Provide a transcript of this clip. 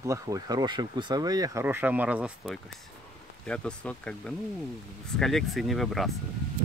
Плохой, хорошие вкусовые, хорошая морозостойкость. Я этот сорт как бы, ну, с коллекции не выбрасываю.